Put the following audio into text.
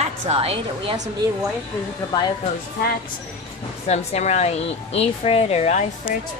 That side, we have some big warrior for Bioko's pets, some Samurai Ifrit or Ifrit.